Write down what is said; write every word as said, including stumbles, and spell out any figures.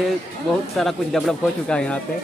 बहुत सारा कुछ डेवलप हो चुका है यहाँ पे।